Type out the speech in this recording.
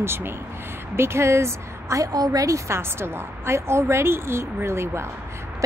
Me because I already fast a lot. I already eat really well. But